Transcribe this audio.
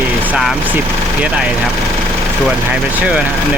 30 psi นะครับ ส่วน High Pressure นะฮะ